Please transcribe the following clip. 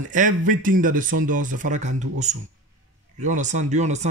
Everything that the Son does, the Father can do also. You understand? Do you understand?